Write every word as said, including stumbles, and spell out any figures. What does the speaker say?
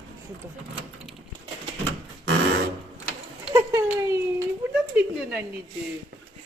Şurada. Burada mı bekliyorsun anneciğim?